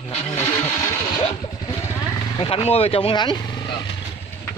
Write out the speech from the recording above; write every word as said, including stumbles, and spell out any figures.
Anh Khánh mua về chồng anh Khánh.